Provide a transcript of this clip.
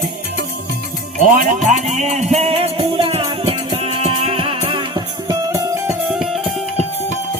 ઓર ધારે છે પૂરા.